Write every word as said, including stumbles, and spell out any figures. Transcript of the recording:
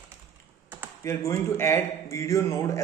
We are going to add video node.